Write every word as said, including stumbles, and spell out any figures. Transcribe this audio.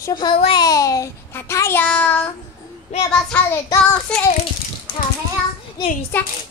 Super 味，塔塔哟，面包超人都是小朋友，女生。